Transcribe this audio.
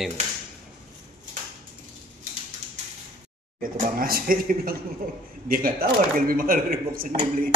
Kayak tukang AC dia bilang, dia nggak tahu harga lebih mahal dari box yang dia beli.